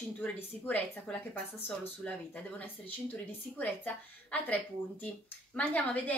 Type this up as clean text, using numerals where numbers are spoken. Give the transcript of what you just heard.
Cinture di sicurezza, quella che passa solo sulla vita, devono essere cinture di sicurezza a tre punti. Ma andiamo a vedere.